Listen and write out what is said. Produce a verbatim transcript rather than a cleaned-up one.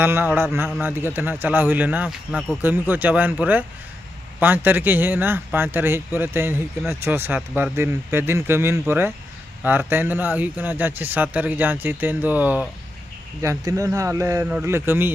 ᱞᱮᱱᱟ ᱚᱲᱟᱜ ᱨᱮ ᱱᱟᱦᱟᱜ, ᱚᱱᱟ ᱤᱫᱤ ᱠᱟᱛᱮ ᱱᱟᱦᱟᱜ ᱪᱟᱞᱟᱣ ᱦᱩᱭ ᱞᱮᱱᱟ। ᱚᱱᱟ ᱠᱚ ᱠᱟᱹᱢᱤ ᱠᱚ ᱪᱟᱵᱟᱭᱮᱱ ᱯᱚᱨᱮ ᱯᱟᱸᱪ ᱛᱟᱹᱨᱤᱠᱷ ᱤᱧ ᱦᱮᱡ ᱮᱱᱟ। ᱯᱟᱸᱪ ᱛᱟᱹᱨᱤᱠᱷ ᱦᱮᱡ ᱯᱚᱨᱮ ᱛᱮᱦᱮᱧ ᱦᱩᱭᱩᱜ ᱠᱟᱱᱟ ᱪᱷᱚ ᱥᱟᱛ, ᱵᱟᱨ ᱫᱤᱱ ᱯᱮ ᱫᱤᱱ ᱠᱟᱹᱢᱤᱭᱮᱱ ᱯᱚᱨᱮ ᱟᱨ ᱛᱮᱦᱮᱧ ᱫᱚ ᱱᱟᱦᱟᱜ ᱦᱩᱭᱩᱜ ᱠᱟᱱᱟ ᱡᱟᱦᱟᱸ ᱪᱮ ᱥᱟᱛ ᱛᱟᱹᱨᱤᱠᱷ, ᱡᱟᱦᱟᱸ ᱪᱮ ᱛᱮᱦᱮᱧ ᱫᱚ ᱡᱟᱦᱟᱸ ᱛᱤᱱᱟᱹᱜ ᱱᱟᱦᱟᱜ ᱟᱞᱮ ᱱᱚᱰᱮ ᱞᱮ ᱠᱟᱹᱢᱤᱭᱮᱫᱼᱟ।